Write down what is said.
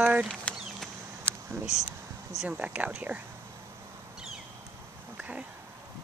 Let me zoom back out here. Okay.